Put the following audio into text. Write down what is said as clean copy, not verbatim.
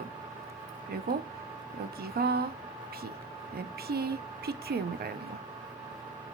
그리고 여기가 P, 네, P, PQ입니다. 여기가.